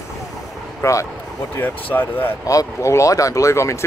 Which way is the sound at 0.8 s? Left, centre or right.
Left.